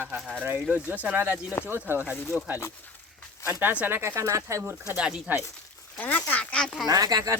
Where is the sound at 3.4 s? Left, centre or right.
Right.